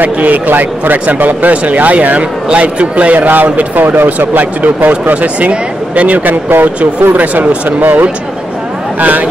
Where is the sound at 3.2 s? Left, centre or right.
Right.